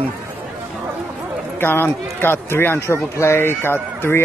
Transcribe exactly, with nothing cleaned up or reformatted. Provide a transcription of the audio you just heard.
Got on, got three on triple play, got three.